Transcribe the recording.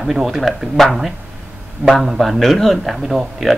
80 đô, tức là từ bằng đấy, bằng và lớn hơn 80 đô thì đã.